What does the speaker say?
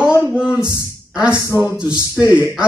God wants Arsenal to stay.